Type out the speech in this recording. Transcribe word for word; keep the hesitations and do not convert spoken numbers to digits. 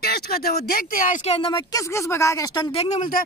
Test करते हुए देखते हैं इसके अंदर में किस किस प्रकार के स्टंट देखने मिलते हैं।